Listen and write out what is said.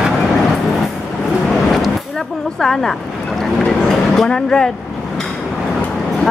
Pila pong usa na? 100.